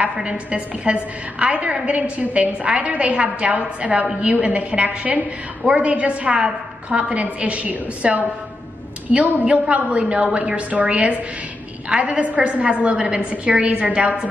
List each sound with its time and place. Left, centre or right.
0.0 s a woman's voice: right